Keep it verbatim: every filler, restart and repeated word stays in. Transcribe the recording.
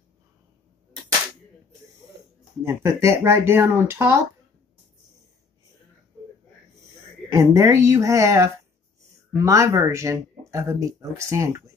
And then put that right down on top. And there you have my version of a meatloaf sandwich.